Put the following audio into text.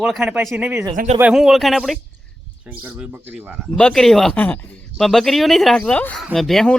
ઓળખાણ પાછી નવી છે. શંકરભાઈ, શું ઓળખાણ આપણી? શંકરભાઈ બકરી વાળા. બકરી વાળા, પણ બકરીઓ નથી રાખતા હો. ભેહું.